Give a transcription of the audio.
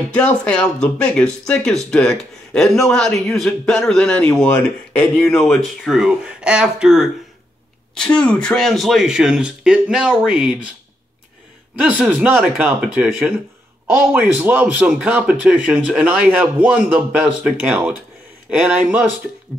Def have the biggest, thickest dick and know how to use it better than anyone, and you know it's true. After two translations, it now reads, this is not a competition. Always love some competitions, and I have won the best account. And I must